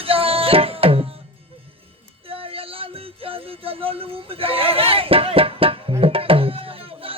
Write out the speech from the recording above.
எல்லாமே சேர்ந்து தன்னொன்னு.